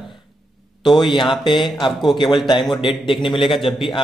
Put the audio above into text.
तो यहाँ पे आपको केवल टाइम और डेट देखने मिलेगा। जब भी